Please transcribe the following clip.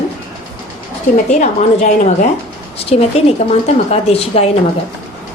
ஸ்ரீமதி ராமானுஜாய நமக. ஸ்ரீமதி நிகமாந்த மகாதேசிகாய நமக.